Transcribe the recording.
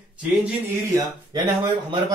Change in area यानी हमारे पास।